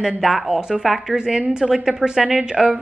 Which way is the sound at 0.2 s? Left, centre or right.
Centre.